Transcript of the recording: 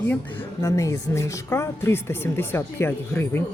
На неї знижка 375 гривень.